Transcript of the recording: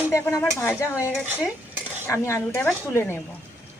কিন্তু এখন আমার ভাজা হয়ে গেছে, আমি আলুটা এবার তুলে নেব।